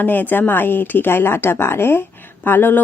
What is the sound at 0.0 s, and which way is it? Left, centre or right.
A woman's voice, left.